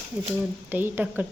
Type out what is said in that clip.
ಇದು ಟೈಟಾಗಿ.